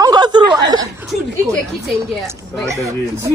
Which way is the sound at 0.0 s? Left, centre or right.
Centre.